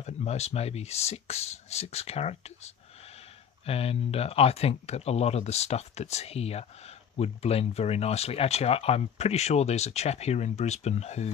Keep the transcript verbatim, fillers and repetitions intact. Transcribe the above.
At most maybe six, six characters. And uh, I think that a lot of the stuff that's here would blend very nicely. Actually, I, I'm pretty sure there's a chap here in Brisbane who